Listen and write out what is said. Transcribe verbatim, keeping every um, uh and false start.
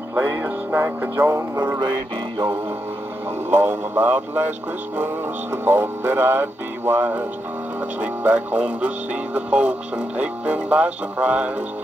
Play a snackage on the radio. Along about last Christmas, I thought that I'd be wise. I'd sneak back home to see the folks and take them by surprise.